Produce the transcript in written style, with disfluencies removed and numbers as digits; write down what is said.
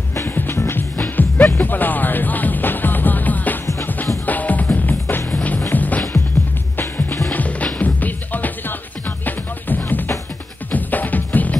Come alive.